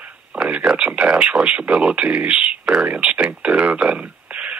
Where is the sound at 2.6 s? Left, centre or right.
Centre.